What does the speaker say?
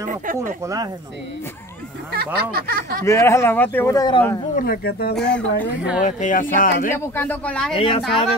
Tenemos puro colágeno. Sí. Ah, vamos. Mira, la mate una gran burla que está haciendo ahí. No, es que ella sabe. Buscando colágeno. Ella sabe.